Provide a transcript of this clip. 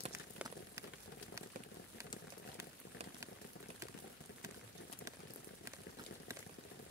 (no speech)